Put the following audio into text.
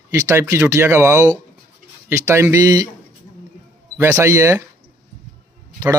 इस टाइप की झोटियाँ का भाव इस टाइम भी वैसा ही है। थोड़ा।